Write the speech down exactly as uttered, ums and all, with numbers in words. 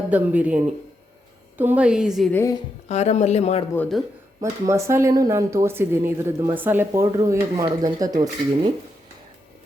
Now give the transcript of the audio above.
ದಮ್ ಬಿರಿಯಾನಿ ತುಂಬ ಈಸಿ ಇದೆ, ಆರಾಮಲ್ಲೇ ಮಾಡ್ಬೋದು. ಮತ್ತು ಮಸಾಲೆನೂ ನಾನು ತೋರಿಸಿದ್ದೀನಿ, ಇದರದ್ದು ಮಸಾಲೆ ಪೌಡ್ರು ಹೇಗೆ ಮಾಡೋದಂತ ತೋರಿಸಿದ್ದೀನಿ.